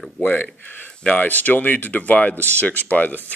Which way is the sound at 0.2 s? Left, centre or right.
Left.